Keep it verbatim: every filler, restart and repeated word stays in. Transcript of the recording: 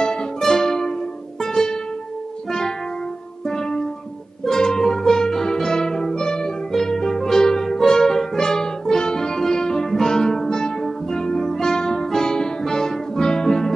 (no speech)